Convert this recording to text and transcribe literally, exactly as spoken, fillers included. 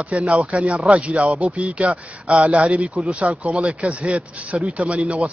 ناوەکانیان ڕاگیراوە، بەو پێی کە لە هەرێمی کوردستان کۆمەڵێک کەس هەیە سەروی تەمەنی نەوەد.